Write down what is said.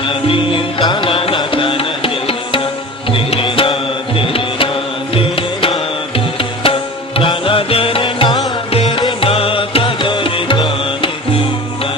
Dim ta na na ta na de na de na de na de na de na ta na de na de na ta do re da ni dim.